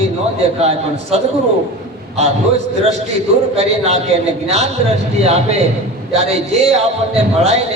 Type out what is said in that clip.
ન દેખાય, પણ સદગુરુ આ દોષ દ્રષ્ટિ દૂર કરી નાખે અને જ્ઞાન દ્રષ્ટિ આપે ત્યારે જે આપણને ભળાઈને.